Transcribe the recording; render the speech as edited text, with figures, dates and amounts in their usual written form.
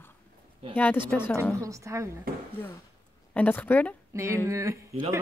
Ja, het is best wel... Toen begon ze te huilen. Ja. En dat gebeurde? Nee, nee. Jullie hadden